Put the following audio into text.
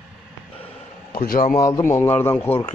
Kucağıma aldım, onlardan korkuyorum.